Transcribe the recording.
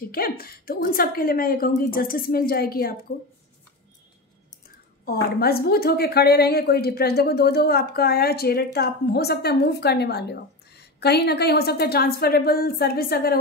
ठीक है, तो उन सब के लिए मैं ये कहूँगी जस्टिस मिल जाएगी आपको और मजबूत होके खड़े रहेंगे। कोई डिप्रेस, देखो दो दो आपका आया है चेरियट, तो आप हो सकता है मूव करने वाले हो कहीं ना कहीं, हो सकता है ट्रांसफरेबल सर्विस अगर।